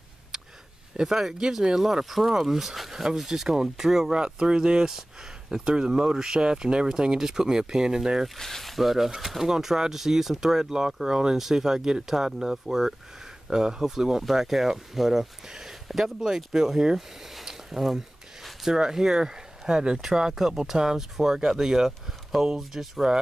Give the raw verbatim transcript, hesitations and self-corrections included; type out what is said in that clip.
If I, it gives me a lot of problems, I was just gonna drill right through this and through the motor shaft and everything and just put me a pin in there. But uh, I'm gonna try just to use some thread locker on it and see if I get it tight enough where it uh, hopefully won't back out. But uh, I got the blades built here. Um, so right here, I had to try a couple times before I got the uh, holes just right.